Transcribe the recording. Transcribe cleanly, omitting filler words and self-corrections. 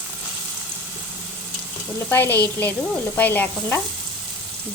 ఉల్లిపాయలు వేయట్లేదు, ఉల్లిపాయ లేకుండా.